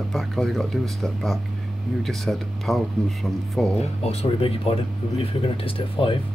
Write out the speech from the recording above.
Back, all you got to do is step back. You just said power comes from 4. Oh, sorry, beg your pardon. If we're going to test at 5.